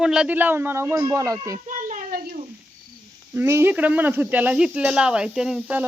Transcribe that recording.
फोनला दी लावून म्हणा, मग बोलावते. मी इकडं म्हणत होते त्याला, इथलं लावाय, त्याने चला.